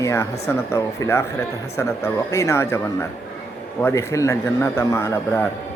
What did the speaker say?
হাসানাতা ওয়া ফিল আখিরাতি হাসানাতা ওয়া কিনা আযাবান নার ওয়া আদখিলনাল জান্নাতা মা'আল আবরার।